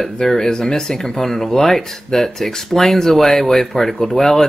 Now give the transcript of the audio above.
There is a missing component of light that explains away wave-particle duality.